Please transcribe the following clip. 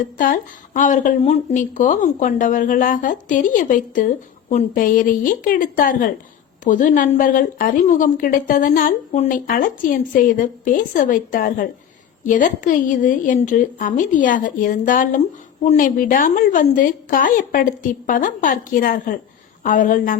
அவர்கள் முன் நீ கோபம் கொண்டவர்களாக தெரிய வைத்து உன் பெயரையே கெடுத்தார்கள். புது நண்பர்கள் அறிமுகம் கிடைத்ததனால் உன்னை அலட்சியம் செய்து பேச வைத்தார்கள். எதற்கு இது என்று அமைதியாக இருந்தாலும் உன்னை விடாமல் வந்து காயப்படுத்தி பதம் பார்க்கிறார்கள். அவர்கள்.